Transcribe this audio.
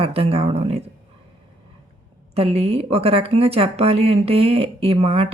అర్థం కావడం లేదు. తల్లి, ఒక రకంగా చెప్పాలి అంటే ఈ మాట.